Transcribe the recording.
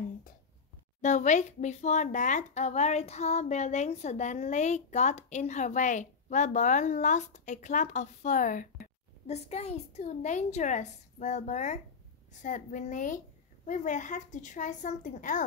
The week before that, a very tall building suddenly got in her way. Wilbur lost a clump of fur. "The sky is too dangerous, Wilbur," said Winnie. "We will have to try something else.